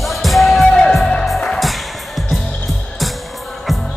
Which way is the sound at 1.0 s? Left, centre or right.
Centre.